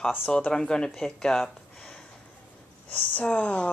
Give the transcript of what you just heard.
Hostel that I'm going to pick up. So,